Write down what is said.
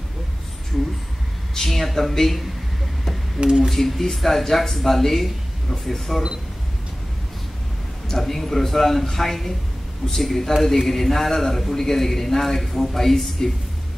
Tinha também o cientista Jacques Vallée, professor, também o professor Alan Heine, o secretário de Grenada, da República de Grenada, que foi o país que